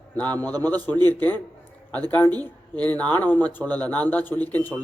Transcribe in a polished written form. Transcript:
நான் முத முத சொல்லியிருக்கேன். அதுக்காண்டி நான் ஆணவமாக சொல்லலை, நான் தான் சொல்லியிருக்கேன்னு சொல்ல.